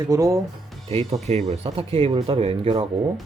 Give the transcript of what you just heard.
식으로 데이터 케이블, SATA 케이블을 따로 연결하고.